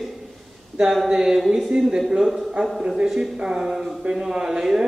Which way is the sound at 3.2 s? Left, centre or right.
Centre.